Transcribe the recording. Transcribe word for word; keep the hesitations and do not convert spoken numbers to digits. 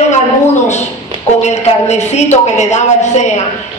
Algunos con el carnecito que le daba el C E A.